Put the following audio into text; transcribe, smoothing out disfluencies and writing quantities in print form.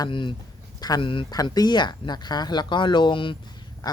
พันเตี้ยนะคะ แล้วก็ลง